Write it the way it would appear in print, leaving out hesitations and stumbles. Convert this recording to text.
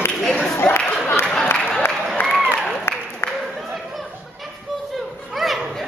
That's cool too. All right.